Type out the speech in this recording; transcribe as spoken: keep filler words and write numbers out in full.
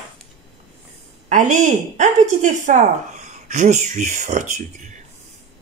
Allez, un petit effort. Je suis fatigué.